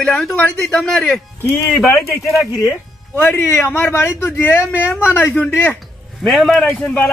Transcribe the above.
আমি তো বাড়িত যাইতাম না রে। কি, বাড়িত যাইতে না কি রে? ওরে, আমার বাড়িত তো যে মেহমান আইছইন রে। মেহমান আইছইন বালা।